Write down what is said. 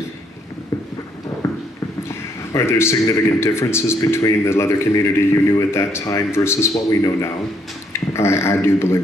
Are there significant differences between the leather community you knew at that time versus what we know now? I do believe.